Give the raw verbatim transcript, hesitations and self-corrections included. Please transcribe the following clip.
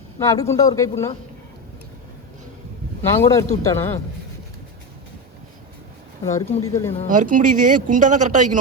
நான் அப்படி குண்டா ஒரு கை புண்ணா நான் கூட எடுத்து விட்டானா? அது அறுக்க முடியுது இல்லையா? அறுக்க முடியுது. குண்டா தான் கரெக்டாக வைக்கணும்.